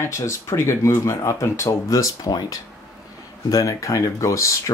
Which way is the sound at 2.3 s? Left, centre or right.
Left.